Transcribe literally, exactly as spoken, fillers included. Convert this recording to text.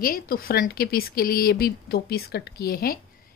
ये तो फ्रंट के पीस के लिए ये भी दो पीस कट किए हैं।